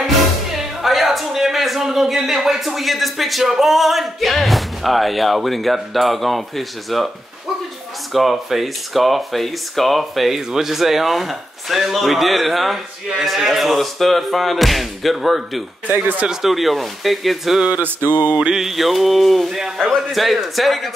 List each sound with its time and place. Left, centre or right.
0.8 s a sound: centre
1.9 s speech: centre
8.1 s speech: centre
15.9 s speech: right
16.3 s speech: centre